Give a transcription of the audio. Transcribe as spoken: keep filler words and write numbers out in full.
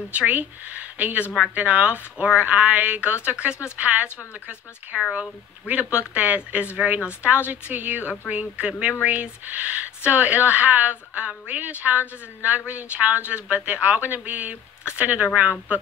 Tree, and you just marked it off. Or I Goes to Christmas Past from the Christmas Carol. Read a book that is very nostalgic to you or bring good memories. So it'll have um, reading challenges and non-reading challenges, but they're all gonna be centered around book.